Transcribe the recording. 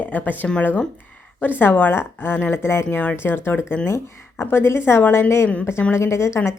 പച്ചമുളകും ഒരു സവാള നീളത്തിലരിഞ്ഞ ചേർത്ത് കൊടുക്കുന്നത്. അപ്പോൾ ഇതിൽ സവാളേന്റെയും പച്ചമുളകിന്റെയൊക്കെ കണക്ക്.